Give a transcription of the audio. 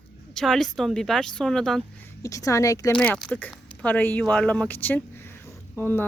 Charleston biber. Sonradan iki tane ekleme yaptık. Parayı yuvarlamak için. Ondan.